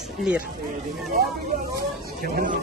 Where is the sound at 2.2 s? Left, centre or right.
Right.